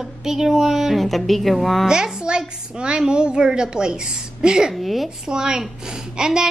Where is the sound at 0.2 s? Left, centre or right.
Centre.